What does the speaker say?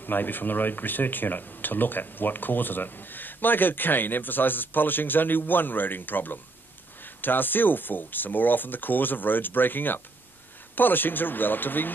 Maybe from the Road Research Unit to look at what causes it. Mike O'Kane emphasises polishing's only one roading problem. Tar seal faults are more often the cause of roads breaking up. Polishing's a relatively